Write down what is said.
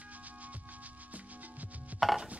(no speech)